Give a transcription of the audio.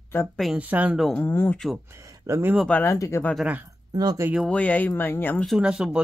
Está pensando mucho. Lo mismo para adelante que para atrás. No, que yo voy a ir mañana. Es una.